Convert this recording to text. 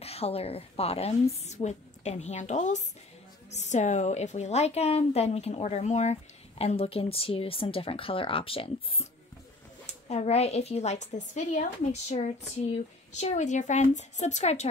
color bottoms with and handles. So if we like them, then we can order more and look into some different color options. All right, if you liked this video, make sure to share with your friends, subscribe to our